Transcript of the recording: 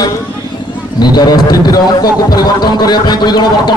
ନିଜର ସ୍ଥିତିର ଅଙ୍କକୁ ପରିବର୍ତ୍ତନ କରିବା ପାଇଁ ଦୁଇ ଜଣ ବର୍ତ୍ତମାନ।